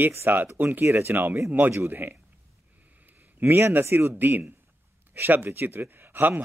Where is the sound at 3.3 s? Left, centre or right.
Right.